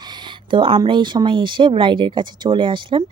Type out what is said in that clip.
তো আমরা এই সময় এসে ব্রাইডের কাছে চলে আসলাম।